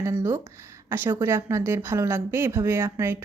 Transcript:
Look. আশা করি আপনাদের ভালো লাগবে। এভাবে আপনারা একটু।